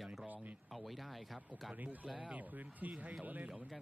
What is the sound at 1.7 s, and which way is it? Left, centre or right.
Speech, right.